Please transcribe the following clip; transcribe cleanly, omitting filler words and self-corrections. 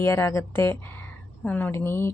Clear ಆಗುತ್ತೆ ನೋಡಿ. Neat.